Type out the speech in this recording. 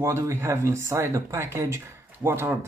What do we have inside the package? What are